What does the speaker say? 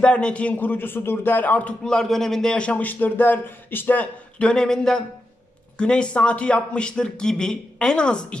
Sibernetiğin kurucusudur der, Artuklular döneminde yaşamıştır der, işte döneminde güneş saati yapmıştır gibi en az